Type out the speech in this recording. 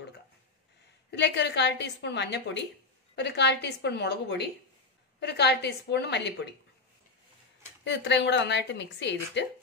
കൊടുക്കാം. ഇതിലേക്ക് ഒരു 1/4 ടീസ്പൂൺ മഞ്ഞൾപ്പൊടി, ഒരു 1/4 ടീസ്പൂൺ മുളക് പൊടി, ഒരു 1/4 ടീസ്പൂൺ മല്ലിപ്പൊടി. ഇത് ഇത്രയും കൂടെ നന്നായിട്ട് മിക്സ് ചെയ്തിട്ട്.